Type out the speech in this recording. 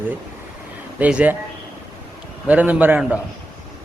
ദേശേ, വേറെ ഒന്നും പറയാനുണ്ടോ?